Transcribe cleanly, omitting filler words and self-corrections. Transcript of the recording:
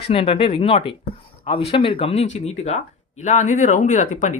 ఏంటంటే రింగ్ నాటే. ఆ విషయం మీరు గమనించి నీట్గా ఇలా అనేది రౌండ్ ఇలా తిప్పండి.